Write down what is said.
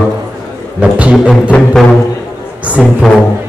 Na PM Temple Simple.